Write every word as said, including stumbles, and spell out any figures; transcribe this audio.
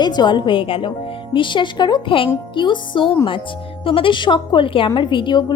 জল হয়ে গেল। বিশ্বাস করো, thank you so much তোমাদের সকলকে আমার ভিডিওগুলো।